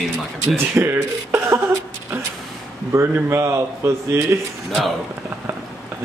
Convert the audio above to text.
Like a bitch. Dude. Burn your mouth, pussy. No.